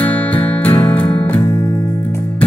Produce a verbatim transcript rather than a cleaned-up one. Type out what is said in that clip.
(no speech)